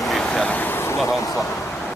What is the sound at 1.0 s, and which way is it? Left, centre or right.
Speech, left.